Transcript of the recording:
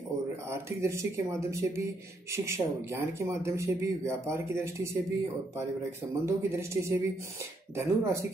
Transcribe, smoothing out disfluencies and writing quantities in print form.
और आर्थिक दृष्टि के माध्यम से भी, शिक्षा और ज्ञान के माध्यम से भी, व्यापार की दृष्टि से भी और पारिवारिक संबंधों की दृष्टि से भी धनु राशि।